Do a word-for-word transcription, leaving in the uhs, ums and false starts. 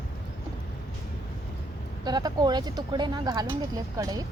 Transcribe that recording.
तर आता कोहळ्याचे तुकडे ना घालून घेतलेत कढईत.